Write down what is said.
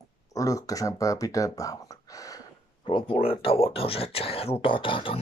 lyhkäisempää ja pitempää. Lopullinen tavoite on se, että se rutataan tonne.